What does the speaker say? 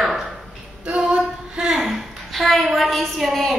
Toot. Hi. Hi, what is your name?